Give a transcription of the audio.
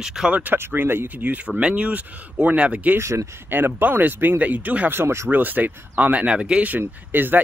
Color touchscreen that you could use for menus or navigation. And a bonus being that you do have so much real estate on that navigation is that